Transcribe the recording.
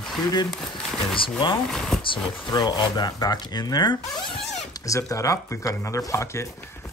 Included as well. So we'll throw all that back in there. Zip that up. We've got another pocket.